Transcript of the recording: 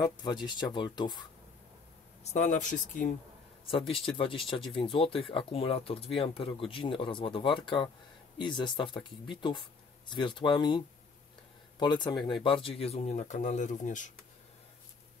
Na 20 V. Znana wszystkim, za 229 zł, akumulator 2 Ah oraz ładowarka i zestaw takich bitów z wiertłami. Polecam jak najbardziej, jest u mnie na kanale również.